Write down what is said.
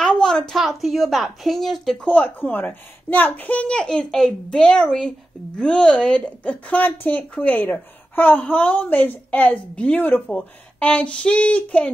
I want to talk to you about Kenya's Decor Corner. Now, Kenya is a very good content creator. Her home is as beautiful, and she can